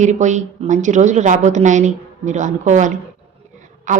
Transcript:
తీరిపోయి మంచి రోజులు రాబోతున్నాయని మీరు అనుకోవాలి.